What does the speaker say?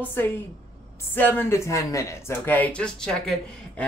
We'll say 7 to 10 minutes, okay? Just check it.